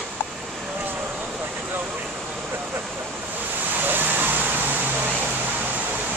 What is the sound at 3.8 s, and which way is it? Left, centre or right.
Vehicle, right.